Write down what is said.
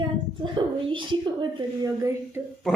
વયું ગયું.